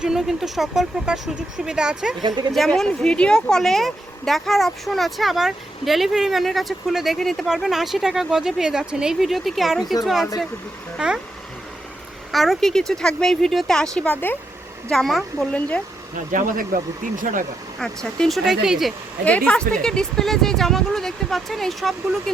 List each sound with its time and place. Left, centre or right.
0.0 s speech: centre
2.2 s speech: right
2.5 s speech: centre
12.3 s speech: centre
14.1 s speech: left
14.8 s speech: centre
17.7 s speech: centre
19.2 s speech: centre